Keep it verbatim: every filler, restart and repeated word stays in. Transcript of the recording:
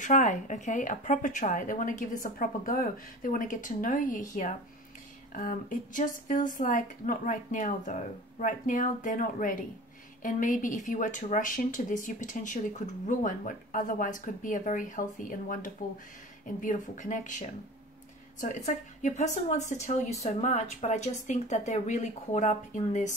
Try, okay? A proper try. They want to give this a proper go. They want to get to know you here. Um, it just feels like not right now, though. Right now, they're not ready. And maybe if you were to rush into this, you potentially could ruin what otherwise could be a very healthy and wonderful and beautiful connection. So it's like your person wants to tell you so much, but I just think that they're really caught up in this.